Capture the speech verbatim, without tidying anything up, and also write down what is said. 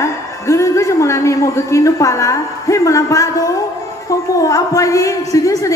Guru guru mulami mo gekindu pala he mula bado homo apayi sidi sidi.